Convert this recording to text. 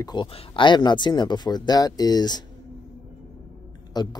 Cool. I have not seen that before. That is a